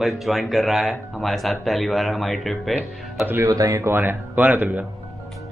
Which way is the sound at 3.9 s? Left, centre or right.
Right.